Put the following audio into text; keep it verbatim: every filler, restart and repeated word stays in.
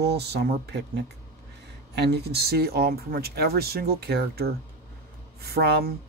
Summer Picnic. And you can see all pretty much every single character from